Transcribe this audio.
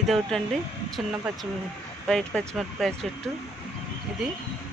ఇది ఒకటండి చిన్న వైట్ పచ్చిమిరపకాయ చెట్టు ఇది.